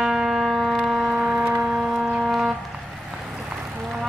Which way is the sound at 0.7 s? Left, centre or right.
Centre.